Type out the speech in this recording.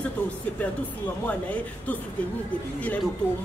Tosepela, tosunga mwana na ye, tosoutenir député na ye.